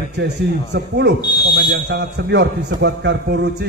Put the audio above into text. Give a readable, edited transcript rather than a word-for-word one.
Jesse 10, pemain yang sangat senior di skuad Garpu Ruci.